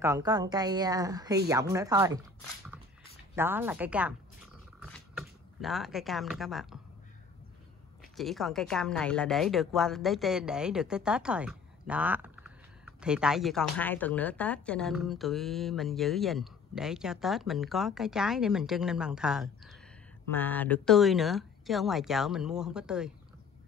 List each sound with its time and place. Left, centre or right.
0.0 s a woman's voice: centre
3.3 s speech: centre
8.0 s speech: centre